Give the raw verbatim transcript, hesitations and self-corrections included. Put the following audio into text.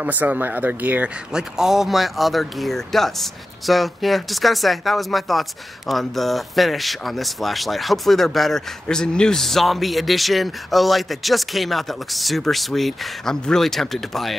With some of my other gear, like all of my other gear does. So yeah, just gotta say, that was my thoughts on the finish on this flashlight. Hopefully they're better. There's a new zombie edition Olight that just came out that looks super sweet. I'm really tempted to buy it.